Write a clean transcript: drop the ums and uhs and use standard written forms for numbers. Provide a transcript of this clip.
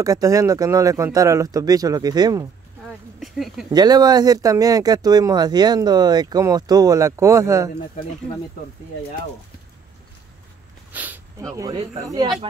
Que está haciendo que no le contara a los bichos lo que hicimos. Ya le voy a decir también qué estuvimos haciendo, de cómo estuvo la cosa. Me calienta una mi tortilla ya, vos. Ahorita.